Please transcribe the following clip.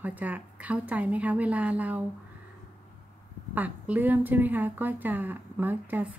พอจะเข้าใจไหมคะเวลาเรา ปักเลื่อมใช่ไหมคะก็จะมักจะ